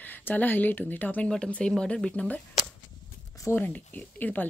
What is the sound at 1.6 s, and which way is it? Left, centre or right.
Speech, centre.